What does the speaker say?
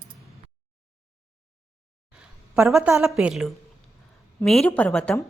పర్వతాల పేర్లు: మేరు పర్వతం.